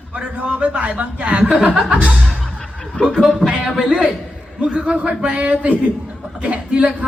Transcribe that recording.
ปตทบ๊ายบายบางจาก มึงก็แปลไปเรื่อย มึงก็ค่อยๆแปลสิ แกะทีละค